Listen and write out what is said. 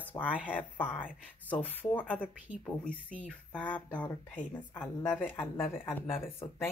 That's why I have 5. So 4 other people receive $5 payments. I love it. I love it. I love it. So thank